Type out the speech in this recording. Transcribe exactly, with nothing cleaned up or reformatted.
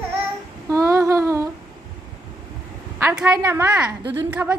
হ্যাঁ হ্যাঁ হ্যাঁ। আর খাই না মা, দুদুন খাবার।